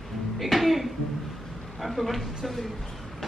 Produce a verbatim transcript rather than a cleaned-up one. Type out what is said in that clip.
It came. I forgot to tell you.